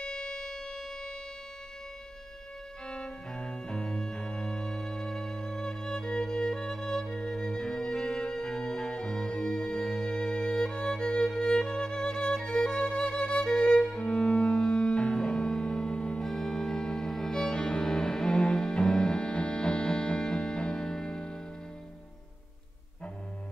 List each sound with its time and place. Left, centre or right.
0.0 s siren: centre
3.4 s music: centre
13.7 s music: centre
16.2 s music: centre